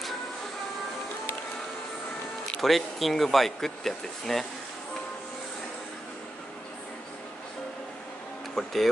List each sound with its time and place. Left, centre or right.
2.6 s speech: centre
8.6 s speech: centre